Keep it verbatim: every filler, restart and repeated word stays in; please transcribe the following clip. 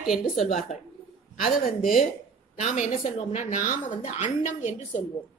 என்று சொல்வார்கள். அதை வந்து நாம என்ன சொல்வோம்னா, நாம வந்து அன்னம் என்று சொல்வோம்.